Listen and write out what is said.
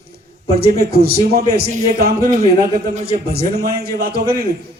પણ જે મેં ખુરશીમાં બેસીને જે કામ કર્યું ને, એના કરતાં મેં જે ભજનમાં જે વાતો કરી ને.